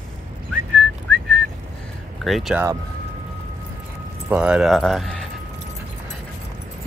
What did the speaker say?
Great job. But.